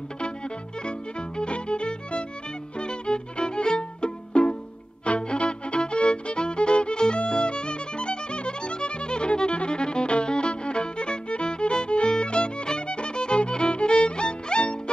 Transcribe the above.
(no speech)